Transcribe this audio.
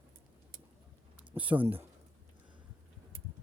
Söndü.